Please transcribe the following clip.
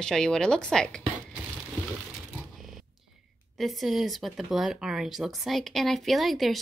Show you what it looks like. This is what the blood orange looks like, and I feel like there's